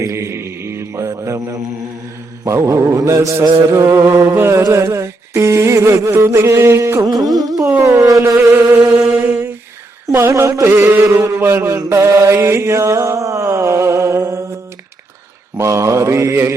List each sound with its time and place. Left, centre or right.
0.0 s mantra: right
2.9 s middle eastern music: right
4.6 s a sound: right
6.4 s middle eastern music: right
7.0 s carnatic music: right
8.4 s music: right
10.2 s middle eastern music: right
11.3 s mantra: right
15.5 s mantra: right